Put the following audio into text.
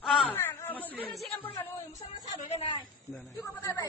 মুছলিম। কেম্পৰ মানুহ, মুছলমান চাহ ধৰিলে নাই। কি ক'ব তাৰ?